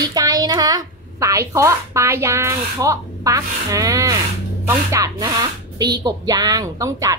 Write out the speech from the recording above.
ไกลนะคะ สายเคาะปลายางเคาะปลั๊ก ต้องจัดนะคะ ตีกบยางต้องจัด